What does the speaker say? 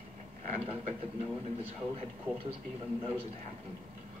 And I bet that no one in this whole headquarters even knows it happened.